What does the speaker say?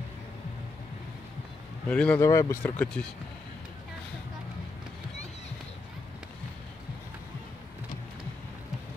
Марина, давай быстро катись.